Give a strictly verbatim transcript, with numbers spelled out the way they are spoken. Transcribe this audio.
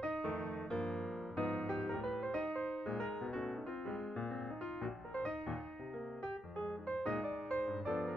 (no speech)